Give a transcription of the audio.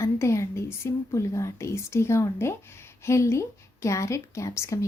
అంతే అండి, సింపుల్గా టేస్టీగా ఉండే healthy carrot capsicum.